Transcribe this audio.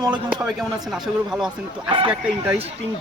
আলাইকুম, সবাই কেমন আছেন? আশা করি ভালো আছেন। তো আজকে একটা ইন্টারেস্টিং।